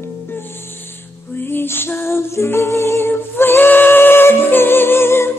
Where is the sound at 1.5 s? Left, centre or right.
Left.